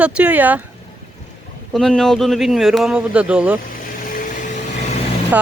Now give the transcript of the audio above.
Satıyor ya. Bunun ne olduğunu bilmiyorum ama bu da dolu.